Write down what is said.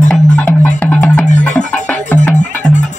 (no speech)